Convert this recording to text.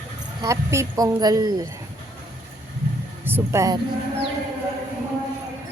Happy Pongal. Super.